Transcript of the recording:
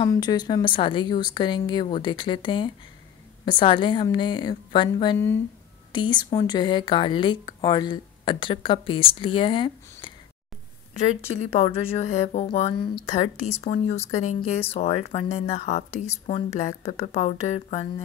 हम जो इसमें मसाले यूज़ करेंगे वो देख लेते हैं। मसाले हमने 1-1 टीस्पून जो है गार्लिक और अदरक का पेस्ट लिया है। Red chilli powder जो है वो 1/3 टीस्पून यूज़ करेंगे। Salt 1.5 teaspoon, black pepper powder 1।